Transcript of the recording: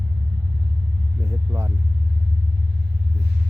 Mê hê kluan.